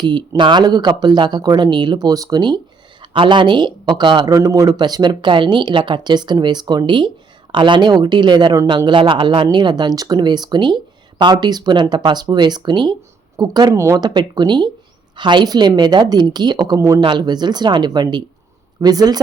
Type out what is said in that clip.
4 కప్పుల దాకా కూడా నీళ్లు పోసుకుని, అలానే ఒక 2-3 పచ్చిమిరపకాయలని ఇలా కట్ చేసుకుని వేసుకోండి. అలానే 1 లేదా 2 అంగుళాల అల్లాన్ని ఇలా దంచుకుని వేసుకుని, పావు టీ స్పూన్ అంత పసుపు వేసుకుని, కుక్కర్ మూత పెట్టుకుని హై ఫ్లేమ్ మీద దీనికి ఒక 3-4 విజిల్స్ రానివ్వండి. విజిల్స్.